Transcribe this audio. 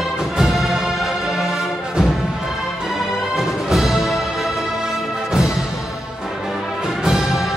(no speech)